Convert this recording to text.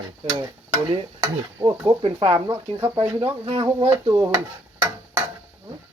เออ วันนี้ โอ้ กบเป็นฟาร์มเนาะ กินเข้าไปพี่น้อง 500-600 ตัวพุ่น